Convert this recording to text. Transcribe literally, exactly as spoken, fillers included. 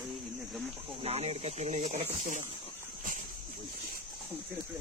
ನಾನೇ ಹಿಡ್ಕೊತೀನಿ ಈಗ, ತಲೆ ಕೆಡಿಸ್ಕೊಬೇಡ.